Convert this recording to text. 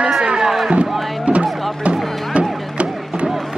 Singles line Christopherson against Rachel.